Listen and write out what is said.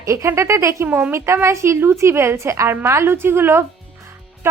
এখানটাতে দেখি মমিতা মাসি লুচি বেলছে, আর মা লুচিগুলো।